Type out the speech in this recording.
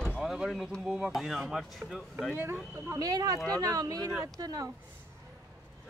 আমাদের বাড়ির নতুন বৌমা। আমার ছিল। মেয়ের হাতটা নাও, মেয়ের হাতটা নাও।